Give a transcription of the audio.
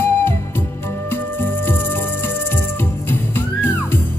(no speech)